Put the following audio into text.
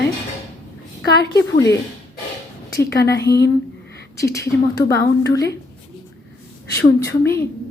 কার কি ভুলে ঠিকানাহীন চিঠির মতো বাউন্ডুলে? শুনছ মেয়ে?